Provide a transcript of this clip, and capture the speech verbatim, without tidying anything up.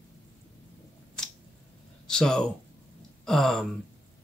So, um,